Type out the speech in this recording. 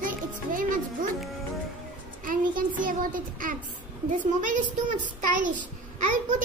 It's very much good, and we can see about its apps. This mobile is too much stylish. I will put